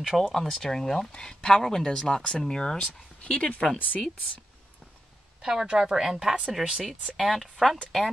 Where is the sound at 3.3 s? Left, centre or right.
Left.